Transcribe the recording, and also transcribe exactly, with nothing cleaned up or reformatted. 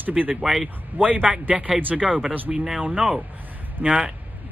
To be the way way back decades ago, but as we now know, uh,